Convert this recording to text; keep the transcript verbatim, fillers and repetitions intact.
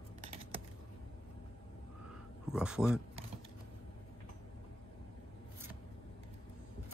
Rufflet.